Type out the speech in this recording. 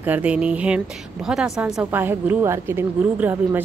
कर देनी है। बहुत आसान सा उपाय है। गुरुवार के दिन गुरु ग्रह भी।